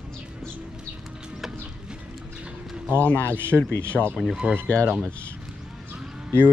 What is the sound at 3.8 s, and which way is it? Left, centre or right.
Speech, right.